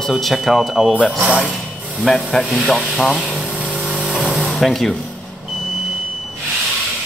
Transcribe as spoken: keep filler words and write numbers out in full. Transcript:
Also check out our website, mad packing dot com. Thank you.